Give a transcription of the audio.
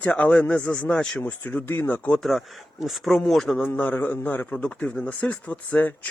Але не за значимостю людина, котра спроможна на репродуктивне насильство, це.